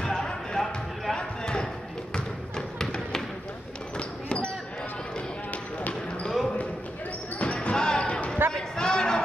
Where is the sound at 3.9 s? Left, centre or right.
Left.